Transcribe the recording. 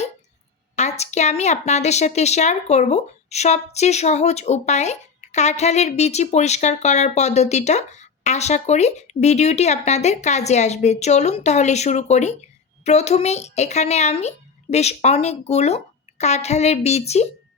আজকে আমি আপনাদের সাথে শেয়ার করব সবচেয়ে সহজ উপায়ে কাঁঠালের বিচি পরিষ্কার করার পদ্ধতিটা। আশা করি ভিডিওটি আপনাদের কাজে আসবে। চলুন তাহলে শুরু করি। প্রথমেই এখানে আমি বেশ অনেকগুলো কাঁঠালের বিচি